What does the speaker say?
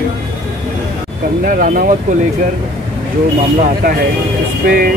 कंगना रानावत को लेकर जो मामला आता है उस पर।